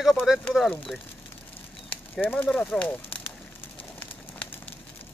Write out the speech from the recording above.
Para dentro de la lumbre. Quemando rastrojo.